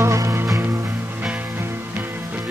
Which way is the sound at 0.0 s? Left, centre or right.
Right.